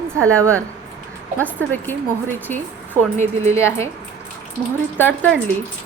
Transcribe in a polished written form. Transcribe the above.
झाल्यावर मस्तपैकी मोहरीची फोडणी दिलेली आहे. मोहरी तडतडली.